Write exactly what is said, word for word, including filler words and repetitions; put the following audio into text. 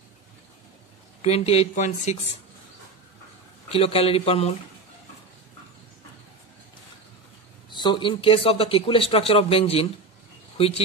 twenty-eight point six kilocalorie per mole. So in case of the Kekule structure of benzene, which